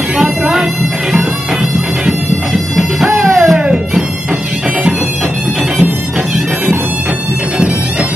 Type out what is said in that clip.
Պատրաստ։ Հեյ!